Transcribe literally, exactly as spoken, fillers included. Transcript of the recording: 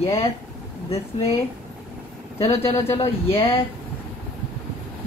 Yes, this way. चलो चलो चलो, यस।